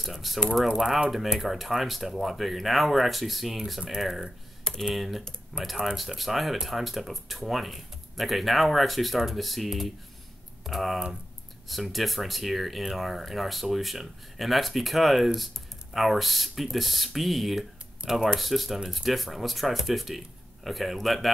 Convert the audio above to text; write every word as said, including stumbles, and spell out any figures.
So we're allowed to make our time step a lot bigger. Now we're actually seeing some error in my time step. So I have a time step of twenty. Okay, now we're actually starting to see um, some difference here in our in our solution, and that's because our speed, the speed of our system is different. Let's try fifty. Okay, let that.